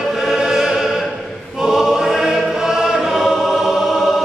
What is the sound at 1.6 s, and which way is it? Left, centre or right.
Choir, centre.